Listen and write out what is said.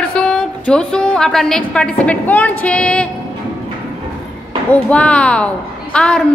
કરશું, જોશું આપણા નેક્સ્ટ પાર્ટિસિપેન્ટ કોણ છે. ઓ વાવ, આર.